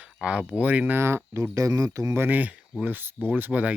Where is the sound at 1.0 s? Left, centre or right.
Right.